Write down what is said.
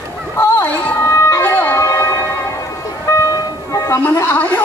ᱦᱳᱭ, ᱟᱭᱳ᱾ ᱛᱟᱨ ᱢᱟᱱᱮ ᱟᱭᱳ?